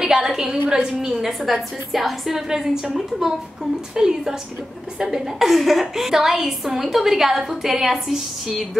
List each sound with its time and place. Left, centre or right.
0.0 s a woman's voice: centre